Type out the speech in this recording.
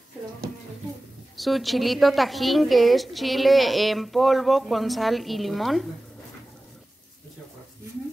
Su chilito tajín, que es chile en polvo con sal y limón.